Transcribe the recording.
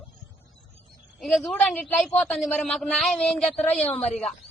ఇక చూడండి ఇట్లా అయిపోతుంది. మరి మాకు న్యాయం ఏం చేస్తారో ఏమో మరి ఇక.